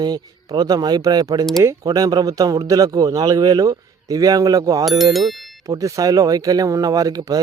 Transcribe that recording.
ప్రభుత్వం అభిప్రాయపడింది. కూటమి ప్రభుత్వం వృద్ధులకు 4,000, దివ్యాంగులకు 6,000, పూర్తి స్థాయిలో వైకల్యం ఉన్న వారికి.